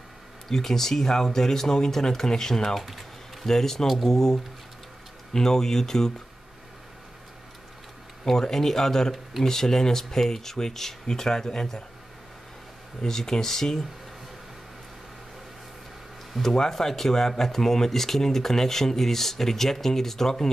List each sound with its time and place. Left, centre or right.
0.5 s speech: centre
2.8 s speech: centre
3.4 s speech: centre
3.8 s speech: centre
4.1 s speech: centre
8.3 s speech: centre
13.0 s speech: centre
16.3 s speech: centre
16.7 s speech: centre